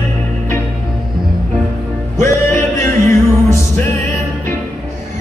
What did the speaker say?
Where do you stand?